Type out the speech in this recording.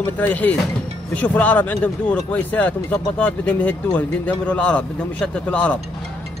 متريحين، بيشوفوا العرب عندهم دور كويسات ومظبطات بدهم يهدوها، بدهم يدمروا العرب، بدهم يشتتوا العرب.